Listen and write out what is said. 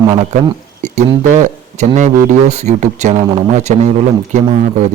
வணக்கம். இந்த Chennai videos YouTube channel மூலமாக சென்னையில் உள்ள முக்கியமான பகுதி.